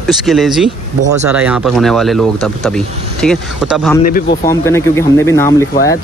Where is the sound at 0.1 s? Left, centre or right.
Centre.